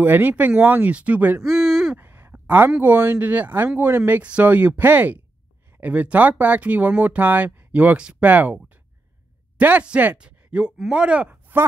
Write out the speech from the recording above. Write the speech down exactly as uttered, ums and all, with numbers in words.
Anything wrong, you stupid mm, I'm going to I'm going to make so you pay. If you talk back to me one more time, you're expelled. That's it! You motherfucker.